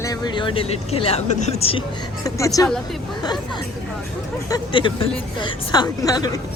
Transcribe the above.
Video delete केले अगोदरची तिच्या. ते पण ते पण सांगणार मी.